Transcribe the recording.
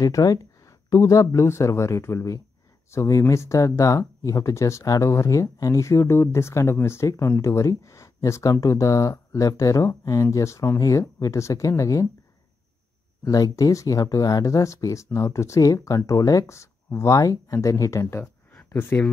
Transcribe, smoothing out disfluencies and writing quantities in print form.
It right to the blue server it will be. So we missed that the, you have to just add over here. And if you do this kind of mistake, don't need to worry, just come to the left arrow and just from here, wait a second, again like this, you have to add the space. Now to save, Control X, Y, and then hit enter to save.